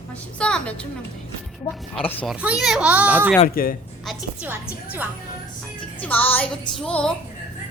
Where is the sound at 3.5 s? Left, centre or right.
Left.